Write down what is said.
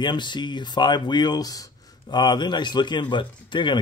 The MC5 wheels, they're nice looking, but they're going to